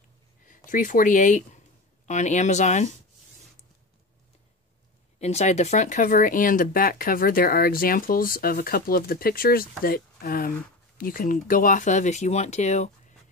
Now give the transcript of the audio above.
$3.48 on Amazon. Inside the front cover and the back cover, there are examples of a couple of the pictures that you can go off of if you want to.